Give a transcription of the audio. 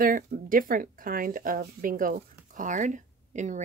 Different kind of bingo card in red.